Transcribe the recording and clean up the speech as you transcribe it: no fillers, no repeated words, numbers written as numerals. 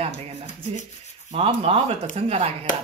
안 되겠나, 그지? 마음을 또 정갈하게 해라.